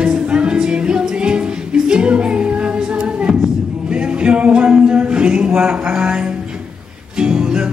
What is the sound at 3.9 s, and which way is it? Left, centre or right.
Music, right.